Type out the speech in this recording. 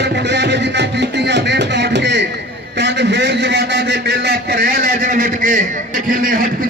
منڈیاں نے جنہاں کیتیاں محنتاں اٹھ کے، تن زور جواناں دے میلہ بھریا لے جان لٹ کے۔ کھیلے ہٹ۔